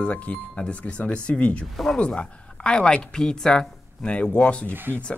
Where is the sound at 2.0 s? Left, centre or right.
Left.